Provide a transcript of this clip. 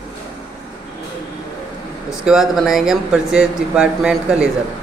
उसके बाद बनाएंगे हम परचेज डिपार्टमेंट का लेज़र।